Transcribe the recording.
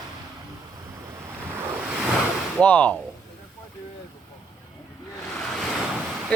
Wow.